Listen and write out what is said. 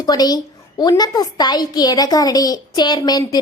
కొని ఉన్నత స్థాయికి ఎదగాలని చైర్మన్.